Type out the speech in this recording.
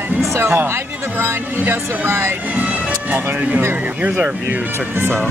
So I do the run, he does the ride. Well, there you go. There we go. Here's our view. Check this out.